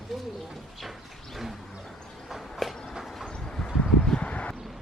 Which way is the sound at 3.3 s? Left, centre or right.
Left.